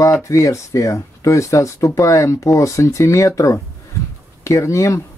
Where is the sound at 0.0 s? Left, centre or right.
Left.